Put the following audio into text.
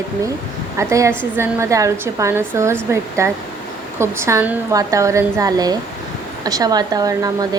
मी आता या सीझनमध्ये आळूचे पानं सहज भेटतात. खूप छान वातावरण झालं आहे. अशा वातावरणामध्ये.